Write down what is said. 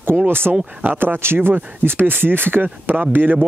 Com loção atrativa específica para a abelha.